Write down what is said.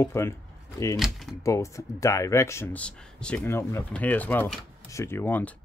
Open in both directions, so you can open it from here as well, should you want.